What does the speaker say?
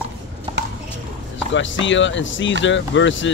It's Garcia and Caesar versus